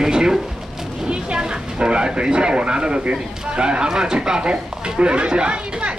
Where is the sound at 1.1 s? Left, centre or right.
Right.